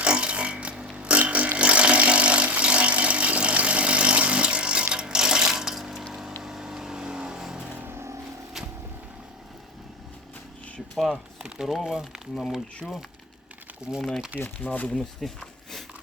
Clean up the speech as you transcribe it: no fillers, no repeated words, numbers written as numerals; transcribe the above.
Щепа суперова на мульчу, кому на які надобності.